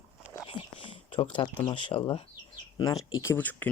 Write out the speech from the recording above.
Çok tatlı maşallah. Bunlar 2,5 gün.